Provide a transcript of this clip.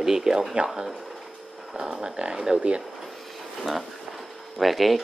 Đi cái ống nhỏ hơn. Đó là cái đầu tiên. Đó. Về cái.